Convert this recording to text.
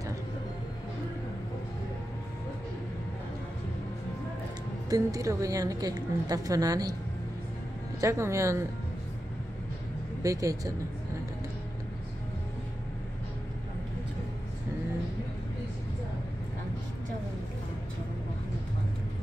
등 뒤로 그냥 이렇게 딱 편하네. 작으면 몇 개 있잖아. 하나 난 키 작으니까 저런 거 하면 더 안 돼.